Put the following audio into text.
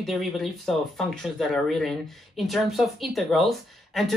Derivatives of functions that are written in terms of integrals, and